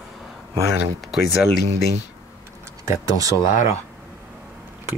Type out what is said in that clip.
Mano, coisa linda, hein? Tetão solar, ó.